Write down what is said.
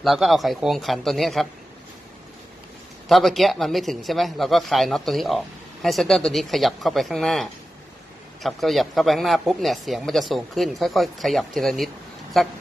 เราก็เอาไขควงขันตัวนี้ครับ ถ้าเมื่อกี้มันไม่ถึงใช่ไหมเราก็คลายน็อตตัวนี้ออก ให้ saddle ตัวนี้ขยับเข้าไปข้างหน้า ขับขยับเข้าไปข้างหน้าปุ๊บเนี่ยเสียงมันจะสูงขึ้น ค่อยๆ ขยับทีละนิดสัก